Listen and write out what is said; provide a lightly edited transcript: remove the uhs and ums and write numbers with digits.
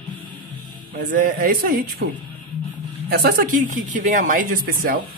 Mas é isso aí, tipo. É só isso aqui que vem a mais de especial.